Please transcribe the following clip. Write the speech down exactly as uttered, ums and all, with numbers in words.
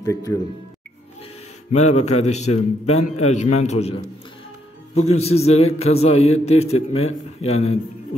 Bekliyorum. Merhaba kardeşlerim, ben Ercüment Hoca. Bugün sizlere kazayı deftetme, yani